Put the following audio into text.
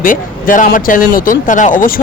যারা আমার চ্যানেলে নতুন তারা অবশ্যই।